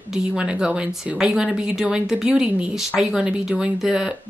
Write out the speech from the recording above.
do you want to go into? Are you going to be doing the beauty niche? Are you going to be doing the